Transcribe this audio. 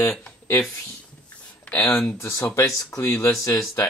So basically this is the